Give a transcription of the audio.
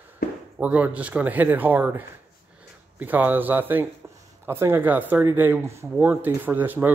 We're just going to hit it hard because I think I got a 30-day warranty for this motor.